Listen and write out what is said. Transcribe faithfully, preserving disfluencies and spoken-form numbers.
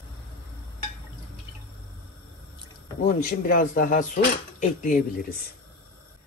Bunun için biraz daha su ekleyebiliriz.